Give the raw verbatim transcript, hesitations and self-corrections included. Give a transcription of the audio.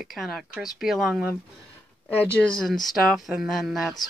Kind of crispy along the edges and stuff, and then that's